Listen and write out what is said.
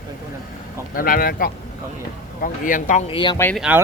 ไม่เป็นไรไม่เป็นไรกล้อง กล้องเอียง กล้องเอียงกล้องเอียงไปนี่เอา